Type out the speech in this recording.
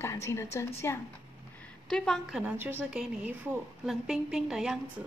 感情的真相，对方可能就是给你一副冷冰冰的样子。